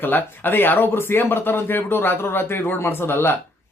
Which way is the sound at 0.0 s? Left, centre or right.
Left.